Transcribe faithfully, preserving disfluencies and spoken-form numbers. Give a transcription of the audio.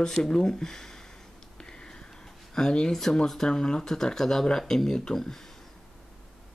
Rosso e Blu all'inizio mostra una lotta tra Kadabra e Mewtwo.